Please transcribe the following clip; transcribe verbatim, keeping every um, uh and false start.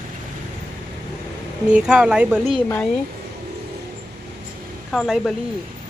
มีข้าวไรซ์เบอร์รี่ไหม ข้าวไรซ์เบอร์รี่